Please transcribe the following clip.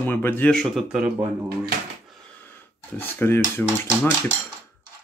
Мой бадье что-то тарабанило уже. То есть, скорее всего, что накипь.